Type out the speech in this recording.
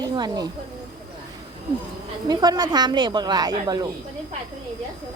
งวันนี้ มีคนมาถามเลขบักหลายอยู่บ่ลูก คนนี้ฝ่ายตัวนี้เดี๋ยว